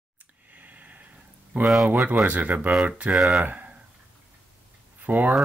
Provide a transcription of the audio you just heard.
Well, what was it, about 4